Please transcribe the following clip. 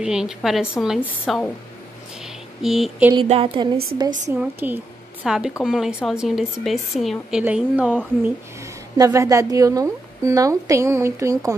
Gente, parece um lençol. E ele dá até nesse bercinho aqui, sabe? Como um lençolzinho desse bercinho. Ele é enorme. Na verdade, eu não tenho muito em conta.